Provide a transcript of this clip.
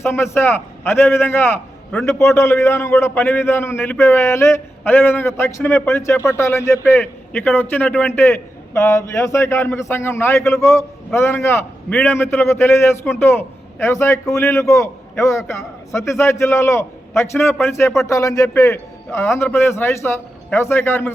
సమస్య. అదేవిధంగా రెండు ఫోటోల విధానం కూడా పని విధానం నిలిపివేయాలి. అదేవిధంగా తక్షణమే పని చేపట్టాలని చెప్పి ఇక్కడ వచ్చినటువంటి వ్యవసాయ కార్మిక సంఘం నాయకులకు, ప్రధానంగా మీడియా మిత్రులకు తెలియజేసుకుంటూ, వ్యవసాయ కూలీలకు సత్యసాయి జిల్లాలో తక్షణమే పని చేపట్టాలని చెప్పి ఆంధ్రప్రదేశ్ రాష్ట్ర వ్యవసాయ కార్మిక.